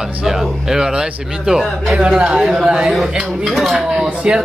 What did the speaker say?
¿Es verdad ese mito? Es verdad, es verdad, es un mito cierto.